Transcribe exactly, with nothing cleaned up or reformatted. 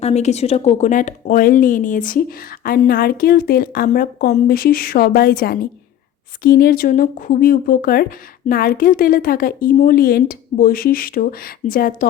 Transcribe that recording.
আমি কিছুটা coconut oil নিয়ে নিয়েছি। আর নারকেল তেল আমরা কম বেশি সবাই জানি স্কিনের জন্য খুবই উপকার। নারকেল তেলে থাকা ইমোলিয়েন্ট বৈশিষ্ট্য যা।